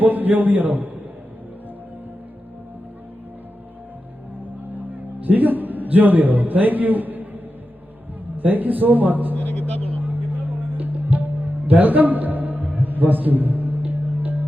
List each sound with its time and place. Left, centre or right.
0.0 s speech: right
5.2 s a man's voice: right
8.4 s speech: right
9.3 s a sound: left
10.0 s music: right